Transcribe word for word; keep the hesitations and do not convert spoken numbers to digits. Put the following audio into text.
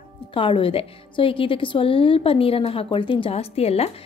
ಕಾಳು ಇದೆ. ಸೊ ಈಗ ಇದಕ್ಕೆ ಸ್ವಲ್ಪ ನೀರನ್ನು ಹಾಕ್ಕೊಳ್ತೀನಿ, ಜಾಸ್ತಿ ಅಲ್ಲ.